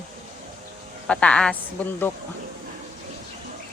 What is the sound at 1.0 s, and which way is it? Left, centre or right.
Speech, centre.